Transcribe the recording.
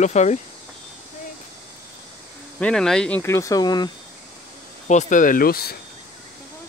Fabi? Sí. Miren, hay incluso un poste de luz.